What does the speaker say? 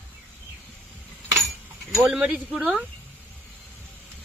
গোলমরিচ গুঁড়ো।